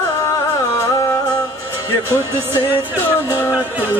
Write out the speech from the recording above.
ये खुद से तो ना।